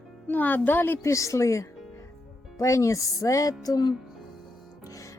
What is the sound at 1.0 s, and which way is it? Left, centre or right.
Speech, left.